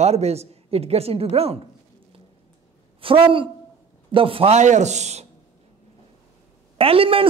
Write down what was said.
Garbage, it gets into ground. From the fires, elements.